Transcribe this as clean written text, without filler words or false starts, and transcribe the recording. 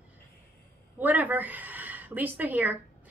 Whatever. At least they're here.